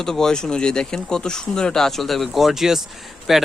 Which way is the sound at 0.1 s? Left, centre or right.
Centre.